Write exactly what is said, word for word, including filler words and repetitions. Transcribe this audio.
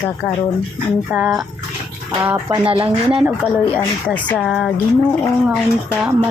Karon unta uh, panalanginan og kaluy-an ta sa Ginoo nga unta.